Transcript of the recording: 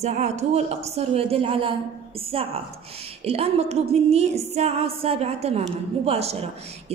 الساعات هو الأقصر ويدل على الساعات. الآن مطلوب مني الساعة 7 تماما مباشرة.